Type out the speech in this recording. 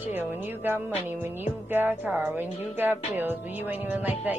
Chill. When you got money, when you got a car, when you got bills, but you ain't even like that.